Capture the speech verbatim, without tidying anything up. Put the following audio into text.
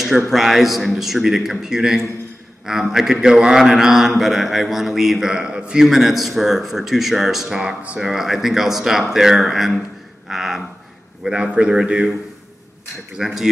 Prize in Distributed Computing. Um, I could go on and on, but I, I want to leave a, a few minutes for, for Tushar's talk, so I think I'll stop there, and um, without further ado, I present to you.